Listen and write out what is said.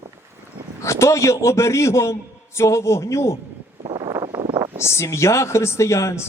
Хто є оберігом цього вогню? Сім'я християнська.